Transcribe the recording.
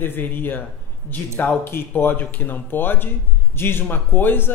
Deveria ditar o que pode e o que não pode, diz uma coisa.